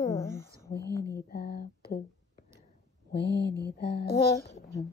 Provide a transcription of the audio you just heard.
It's Winnie the Pooh, Winnie the Pooh.